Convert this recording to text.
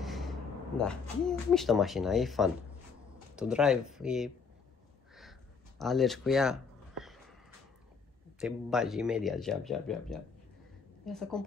Da, e mișto mașina, e fun to drive, alergi cu ea, te bagi imediat, jab, jab, jab, jab. Ia să.